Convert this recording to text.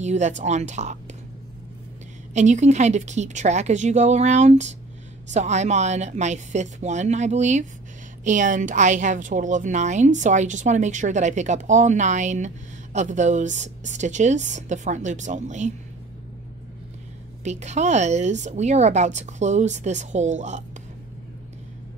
U that's on top. And you can kind of keep track as you go around. So I'm on my fifth one, I believe, and I have a total of 9. So I just want to make sure that I pick up all 9 of those stitches, the front loops only, because we are about to close this hole up.